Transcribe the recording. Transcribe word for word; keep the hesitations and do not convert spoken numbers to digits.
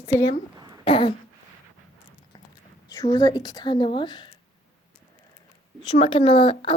Göstereyim. Şurada iki tane var. Şu makineleri.